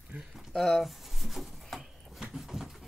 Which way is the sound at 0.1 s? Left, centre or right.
Right.